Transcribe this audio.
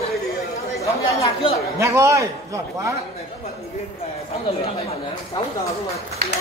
Con nghe nhạc chưa? Nhạc rồi, giỏi quá. 6 giờ 15. 6 giờ cơ mà.